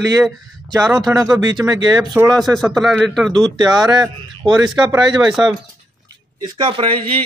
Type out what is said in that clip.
लिए चारों थनों के बीच में गैप, 16 से 17 लीटर दूध तैयार है। और इसका प्राइस भाई साहब? इसका प्राइस जी।